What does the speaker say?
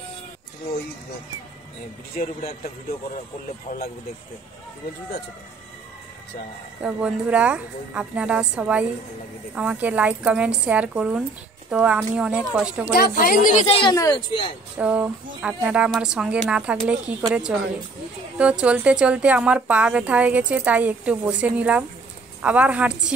তুমি ওই ব্রিজের উপরে একটা ভিডিও করলে ভালো লাগবে দেখতে, কি বলছি বুঝতে পারছো তো? আচ্ছা। তো বন্ধুরা, আপনারা সবাই আমাকে like comment share করুন। তো আমি অনেক কষ্ট করে ভিডিও করছি, তো আপনারা আমার সঙ্গে না থাকলে কি করে চলবে? তো চলতে চলতে আমার পা ব্যথা হয়ে গেছে, তাই একটু বসে নিলাম, আবার হাঁটছি।